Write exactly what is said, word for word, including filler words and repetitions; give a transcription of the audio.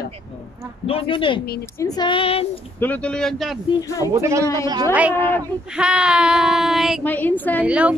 Doon yun eh. Insan! Tuloy-tuloy yan dyan. Mabuti ka rin na Ay, hi! My insan. Hello.